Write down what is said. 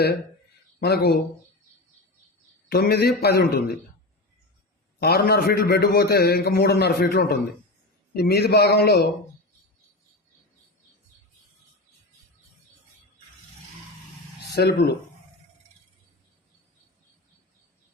మనకు 9, 10 ఉంటుంది. 6.5 ఫీట్లు బెడ్ పోతే ఇంకా 3.5 ఫీట్లు ఉంటుంది. ఈ మీది భాగంలో సెల్ఫ్లు.